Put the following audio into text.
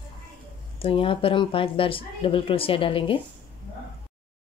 तो यहाँ पर हम 5 बार डबल क्रोशिया डालेंगे।